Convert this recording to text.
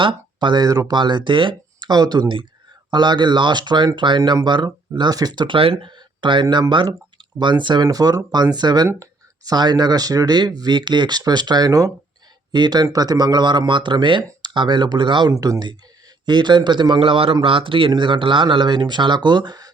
15 రూపాయలు అయితే అవుతుంది. అలాగే last train, train number fifth train, train number 17417 Sainagar Shirdi weekly express train. ఈ ట్రైన్ ప్రతి మంగళవారం మాత్రమే అవైలబుల్గా ఉంటుంది. ఈ ట్రైన్ ప్రతి మంగళవారం రాత్రి 8 గంటల 40 నిమిషాలకు.